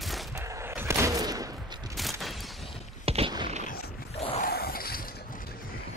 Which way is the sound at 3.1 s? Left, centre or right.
Right.